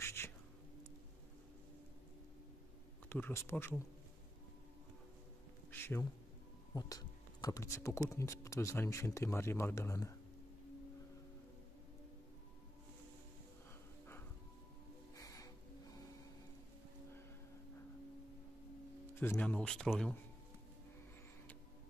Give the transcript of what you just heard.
Który rozpoczął się od kaplicy Pokutnic pod wezwaniem świętej Marii Magdaleny. Ze zmianą ustroju.